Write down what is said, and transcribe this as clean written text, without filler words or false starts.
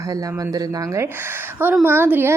எல்லாம் வந்திருந்தாங்க. ஒரு மாதிரியாக.